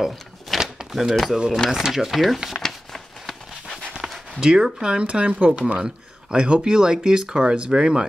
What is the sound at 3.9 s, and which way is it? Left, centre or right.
Speech, centre.